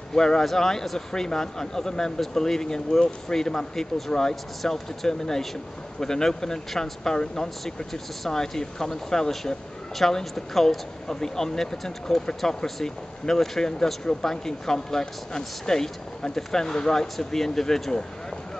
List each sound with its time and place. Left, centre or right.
0.1 s speech: centre